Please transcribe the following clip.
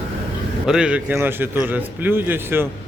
Рижики наші теж сплють ось.